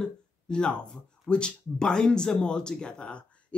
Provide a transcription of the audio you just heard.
love which binds them all together.